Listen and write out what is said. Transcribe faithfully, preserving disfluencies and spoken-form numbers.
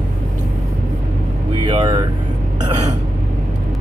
We are.